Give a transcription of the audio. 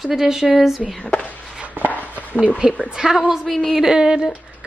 For the dishes, we have new paper towels we needed.